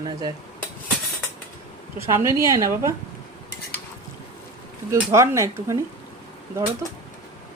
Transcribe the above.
না যায়। তো সামনে নিয়ে আয় না বাবা, কেউ ধর না একটুখানি, ধরো তো।